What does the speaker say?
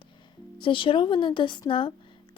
Зачарована Десна.